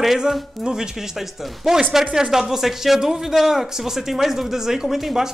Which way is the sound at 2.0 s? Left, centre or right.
Centre.